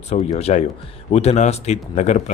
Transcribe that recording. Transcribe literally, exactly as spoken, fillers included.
ઉત્સવ યોજાયો. ઉધના સ્થિત નગર.